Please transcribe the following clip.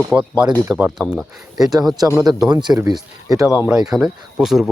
পথ পাড়ি দিতে পারতাম না। এটা হচ্ছে আপনাদের ধনচের বীজ, এটাও আমরা এখানে প্রচুর।